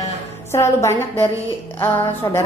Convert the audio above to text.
Selalu banyak dari saudara.